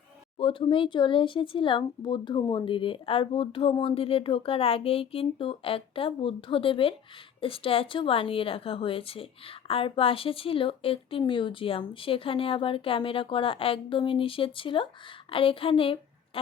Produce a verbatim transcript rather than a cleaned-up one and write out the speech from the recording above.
প্রথমেই চলে এসেছিলাম বুদ্ধ মন্দিরে। আর বুদ্ধ মন্দিরে ঢোকার আগেই কিন্তু একটা বুদ্ধদেবের স্ট্যাচু বানিয়ে রাখা হয়েছে। আর পাশে ছিল একটি মিউজিয়াম, সেখানে আবার ক্যামেরা করা একদমই নিষেধ ছিল। আর এখানে।